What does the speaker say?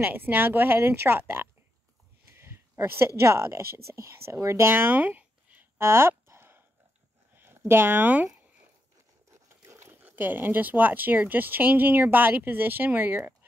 Nice. Now go ahead and trot that. Or sit jog, I should say. So we're down, up, down. Good. And just watch, you're just changing your body position where your